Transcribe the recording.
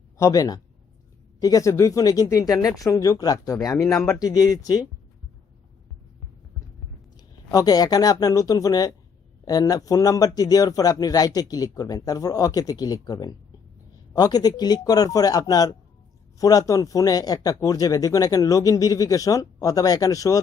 হবে না, ঠিক আছে? দুই ফোনে কিন্তু ইন্টারনেট সংযোগ রাখতে হবে। আমি নাম্বারটি দিয়ে দিচ্ছি। ওকে, এখানে আপনার নতুন ফোনে ফোন নাম্বারটি দেওয়ার পর আপনি রাইটে ক্লিক করবেন, তারপর ওকেতে ক্লিক করবেন। ওকেতে ক্লিক করার পরে আপনার পুরাতন ফোনে একটা কোড যাবে। দেখুন এখানে log in verification অথবা এখানে শো।